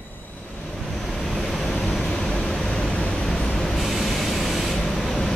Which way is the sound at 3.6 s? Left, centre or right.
Centre.